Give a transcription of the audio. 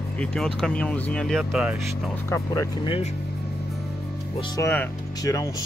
E tem outro caminhãozinho ali atrás. Então vou ficar por aqui mesmo. Vou só tirar um